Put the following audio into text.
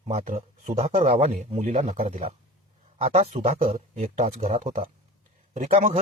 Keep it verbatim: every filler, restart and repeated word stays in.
मात्र सुधाकर रावाने मुलीला नकार दिला. आता सुधाकर एकटाच घरात होता. रिकामं घर.